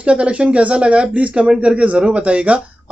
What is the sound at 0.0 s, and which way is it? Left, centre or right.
Speech, right.